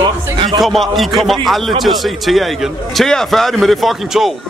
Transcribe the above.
I kommer aldrig til at se Thea igen. Thea er færdig med det fucking tog.